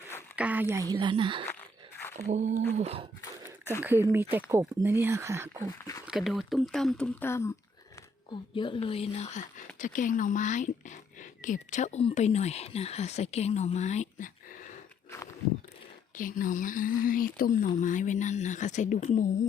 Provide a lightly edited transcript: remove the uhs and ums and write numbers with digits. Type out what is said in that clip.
กาใหญ่แล้วนะ โอ้ กลางคืนมีแต่กบนะเนี่ยค่ะ กบกระโดดตุ้มตั้มตุ้มตั้ม กบเยอะเลยนะคะ จะแกงหน่อไม้ เก็บชะอมไปหน่อยนะคะ ใส่แกงหน่อไม้นะ แกงหน่อไม้ ต้มหน่อไม้ไว้นั่นนะคะ ใส่ดูกหมู